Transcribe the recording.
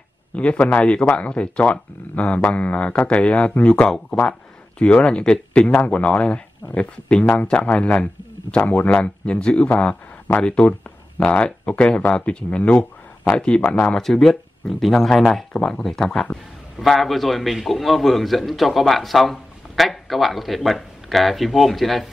Những cái phần này thì các bạn có thể chọn bằng các cái nhu cầu của các bạn. Chủ yếu là những cái tính năng của nó đây này, cái tính năng chạm hai lần, chạm một lần, nhấn giữ và baritone. Đấy, ok, và tùy chỉnh menu. Đấy, thì bạn nào mà chưa biết những tính năng hay này các bạn có thể tham khảo. Và vừa rồi mình cũng vừa hướng dẫn cho các bạn xong cách các bạn có thể bật cái phím Home trên iPhone.